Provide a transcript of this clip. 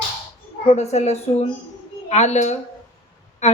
थोडंसं लसूण, आलं.